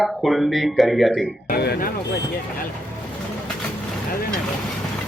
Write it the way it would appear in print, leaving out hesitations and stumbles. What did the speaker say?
ખુલ્લી કરી હતી.